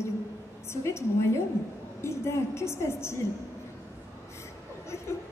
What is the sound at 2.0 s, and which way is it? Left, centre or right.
A man's voice, left.